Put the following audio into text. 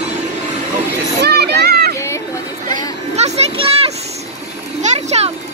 Waduh. What is that? Masuk kelas. Garchomp.